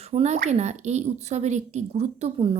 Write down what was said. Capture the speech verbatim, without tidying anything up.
সোনা কেনা এই উৎসবের একটি গুরুত্বপূর্ণ।